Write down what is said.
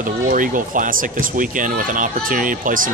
The War Eagle Classic this weekend with an opportunity to play some